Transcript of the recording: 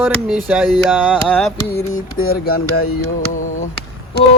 মিশাইয়া পীরিতের গান গাইও। ও।